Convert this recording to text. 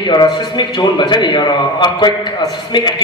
एउटा seismic zone भन्छ नि, एउटा अर्थक्वेक सिस्मिक।